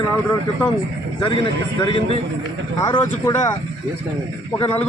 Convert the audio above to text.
4 రోజుల క్రితం జరిగింది. ఆ రోజు కూడా ఒక నలుగురు.